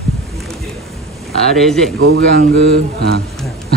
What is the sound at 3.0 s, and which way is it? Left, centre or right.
Speech, right.